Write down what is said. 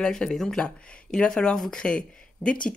L'alphabet. Donc là, il va falloir vous créer des petites